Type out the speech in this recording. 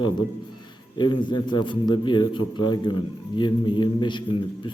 Alıp evinizin etrafında bir yere toprağa gömün. 20-25 günlük bir